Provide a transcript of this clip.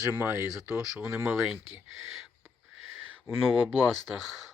Зжимає із-за того, що вони маленькі. У новобластах.